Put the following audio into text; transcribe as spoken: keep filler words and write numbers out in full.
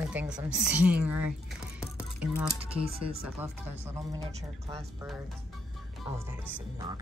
Things I'm seeing are in locked cases. I loved those little miniature claspers. Oh, that is obnoxious.